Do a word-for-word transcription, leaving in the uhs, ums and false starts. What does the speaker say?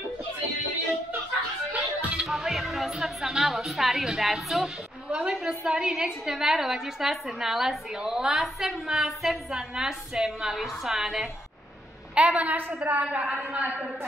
Ovo je prostor za malo stariju decu. U ovoj prostoriji nećete verovati šta se nalazi. Laser maser za naše mališane. Evo naša draga animatorka.